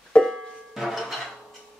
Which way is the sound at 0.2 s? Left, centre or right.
Centre.